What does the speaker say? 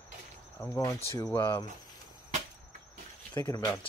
I'm going to thinking about